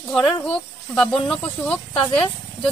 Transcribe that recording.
ঘরের হোক বা বন্য পশু হোক, তাদের।